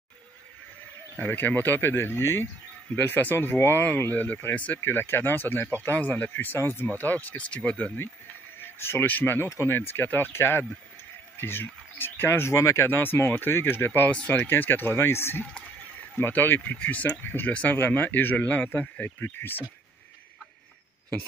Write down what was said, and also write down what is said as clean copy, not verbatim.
Avec un moteur pédalier, une belle façon de voir le principe que la cadence a de l'importance dans la puissance du moteur, parce que ce qu'il va donner. Sur le Shimano, on a un indicateur CAD. Puis quand je vois ma cadence monter, que je dépasse 75-80 ici, le moteur est plus puissant. Je le sens vraiment et je l'entends être plus puissant. C'est une